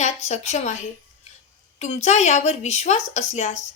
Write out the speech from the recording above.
सक्षम आहे. तुमचा यावर विश्वास असल्यास.